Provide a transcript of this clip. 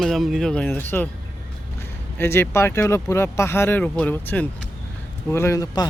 আমি নিজেও জানি না, দেখছো? এই যে পার্কটা হলো পুরো পাহাড়ের উপরে, বুঝছেন? ওগুলো কিন্তু পাহাড়।